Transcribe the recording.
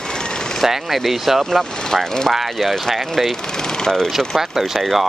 Sáng nay đi sớm lắm, khoảng 3 giờ sáng đi, xuất phát từ Sài Gòn.